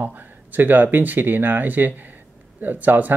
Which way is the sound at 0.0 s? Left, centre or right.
Right.